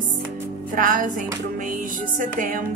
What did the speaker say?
Trazem para o mês de setembro.